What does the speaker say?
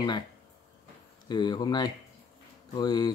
Này. Thì hôm nay tôi.